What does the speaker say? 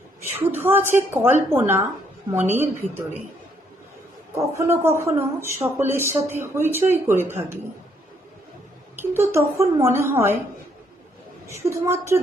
শুধু আছে কল্পনা মনের ভিতরে। কখনো কখনো সকলের সাথে হইচই করে থাকি, কিন্তু তখন মনে হয় শুধুমাত্র।